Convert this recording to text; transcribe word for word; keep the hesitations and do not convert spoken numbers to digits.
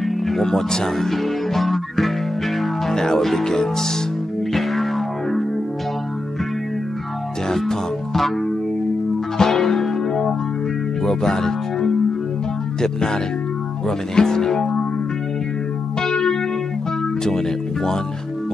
One more time. Now it begins. Daft Punk. Robotic. Hypnotic. Roman Anthony. Doing it one.